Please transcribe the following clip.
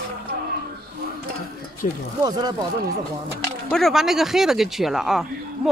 这个墨色的保证你是黄的。不是，把那个黑的给取了啊。